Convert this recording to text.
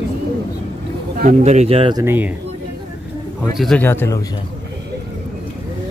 अंदर इजाज़त नहीं है, होती तो जाते लोग शायद।